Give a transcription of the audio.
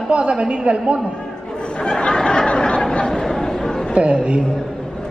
Has de venir del mono. Te digo.